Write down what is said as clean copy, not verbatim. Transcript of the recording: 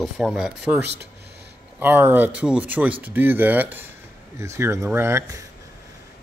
Format first. Our tool of choice to do that is here in the rack.